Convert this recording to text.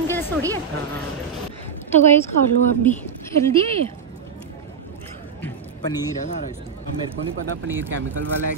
थोड़ी है। तो गाइस खा लो आप भी, हेल्दी है ये। पनीर है सारा इसमें। अब मेरे को नहीं पता पनीर केमिकल वाला है।